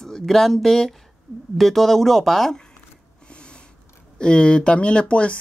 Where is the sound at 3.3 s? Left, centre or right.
Left.